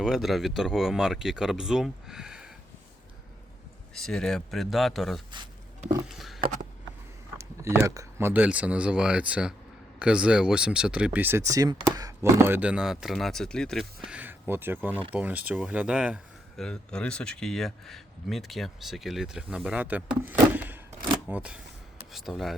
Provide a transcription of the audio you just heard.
Ведра від торгової марки Carpzoom. Серія Predator. Як модель ця називається КЗ8357. Воно йде на 13 літрів. От як воно повністю виглядає. Рисочки є, відмітки, скільки літрів набирати. От, вставляється.